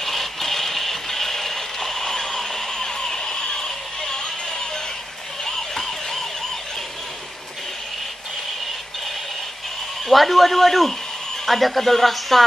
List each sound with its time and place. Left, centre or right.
0.0 s a sound: centre
4.1 s music: centre
5.8 s emergency vehicle: centre
10.0 s speech: centre